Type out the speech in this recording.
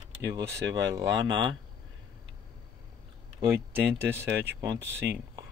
E você vai lá na 87.5.